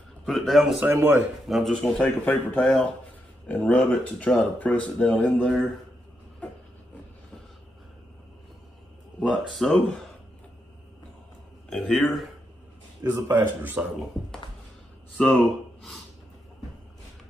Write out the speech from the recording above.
Put it down the same way. Now I'm just gonna take a paper towel and rub it to try to press it down in there, like so. And here is the passenger side one. So